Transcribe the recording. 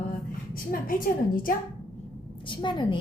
10만 8천 원이죠? 10만 원에.